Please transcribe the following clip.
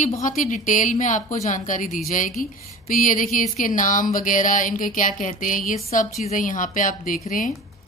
बहुत ही डिटेल में आपको जानकारी दी जाएगी। फिर ये देखिए इसके नाम वगैरह, इनके क्या कहते हैं, ये सब चीजें यहाँ पे आप देख रहे हैं।